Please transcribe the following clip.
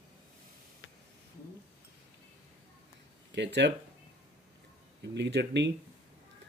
Ketchup, इमली की चटनी।